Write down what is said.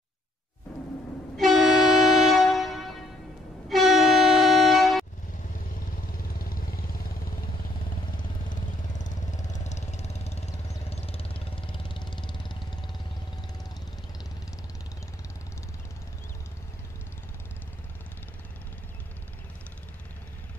(no speech)